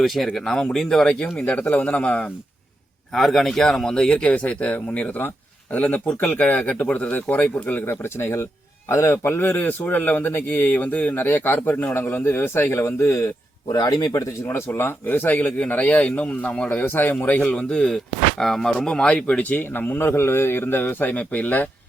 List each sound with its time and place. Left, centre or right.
0.0 s speech: centre
1.5 s speech: left
3.1 s speech: centre; by 8.4 s left
8.9 s a man's voice: left
9.2 s speech: left
14.7 s speech: left
15.4 s speech: left; by 18.7 s centre
18.9 s speech: centre
20.0 s speech: left